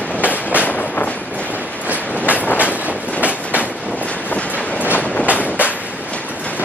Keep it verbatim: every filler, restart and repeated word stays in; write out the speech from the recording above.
(no speech)